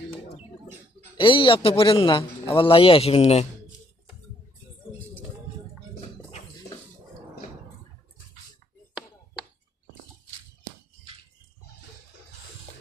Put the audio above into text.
এই আপনি পড়েন না, আবার লাইয়ে আসবেন না।